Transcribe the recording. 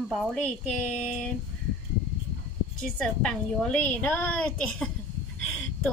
Bảo li ces tsis txawm peem yuav li na ces tus.